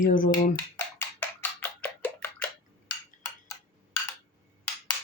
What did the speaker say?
Koyuyorum.